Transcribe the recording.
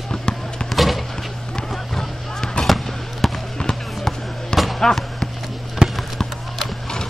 Ah.